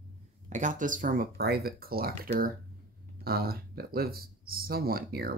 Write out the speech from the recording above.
I got this from a private collector that lives somewhat near